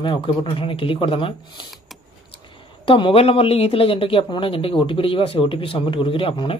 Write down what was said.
ଆମେ okay button ଠାନେ click କରିଦେମା। ତ mobile number link ହେଇଥିଲେ ଯେନ୍ଟାକି ଆପଣମାନେ ଯେନ୍ଟାକି OTP ଯିବା, ସେ OTP submit କରିକିରି ଆପଣମାନେ।